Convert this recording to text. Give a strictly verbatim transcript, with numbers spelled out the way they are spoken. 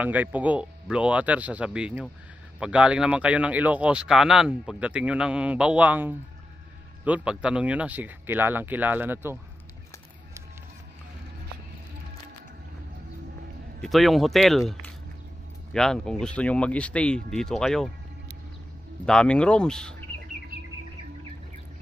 Barangay Pugo, Blue Water, sasabihin nyo. Pag galing naman kayo ng Ilocos, kanan. Pagdating nyo ng Bauang, doon, pagtanong nyo na, si kilalang kilala na to. Ito yung hotel. Yan, kung gusto nyo mag-stay, dito kayo. Daming rooms.